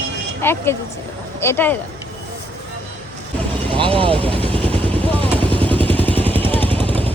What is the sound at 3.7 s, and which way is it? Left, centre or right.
Vehicle, centre.